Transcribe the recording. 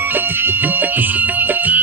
(no speech)